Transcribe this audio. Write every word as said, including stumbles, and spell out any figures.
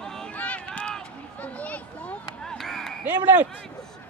Ned.